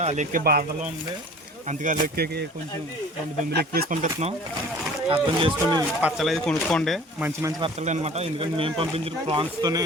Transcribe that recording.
అలెక్కే బాధలో ఉంది, అందుకే అలెక్కేకి కొంచెం 2 దొందులు ఎక్కువ వేసి పంపిస్తున్నాం. అర్థం చేసుకుని పచ్చళ్ళు అయితే కొనుక్కోండి, మంచి మంచి పచ్చళ్ళు అనమాట. ఎందుకంటే మేము పంపించిన ప్రాన్స్తోనే.